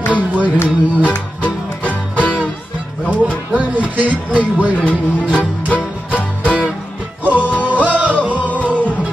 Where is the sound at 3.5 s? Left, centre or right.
Right.